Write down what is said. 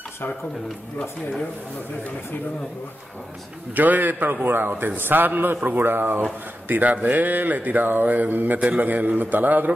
¿Sabes cómo lo hacía yo cuando hacía con el filo? No lo. Yo he procurado tensarlo, he procurado tirar de él, he tirado, meterlo en el taladro.